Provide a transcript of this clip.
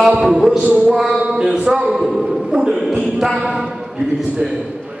Pour recevoir des ordres ou des dictats du ministère.